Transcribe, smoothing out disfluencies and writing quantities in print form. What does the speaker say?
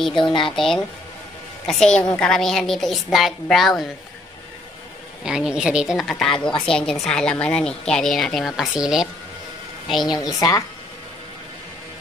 Widow natin. Kasi yung karamihan dito is dark brown. Yan, yung isa dito nakatago kasi yan dyan sa halamanan eh. Kaya di natin mapasilip. Ayun yung isa.